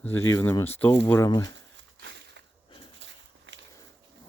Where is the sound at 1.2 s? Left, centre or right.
Left.